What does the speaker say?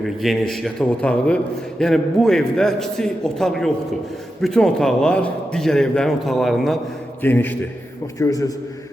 Geniş yataq otağıdır. Yəni bu evdə kiçik otaq yoxdur. Bütün otaqlar digər evlərin otaqlarından genişdir. Bax görürsüz.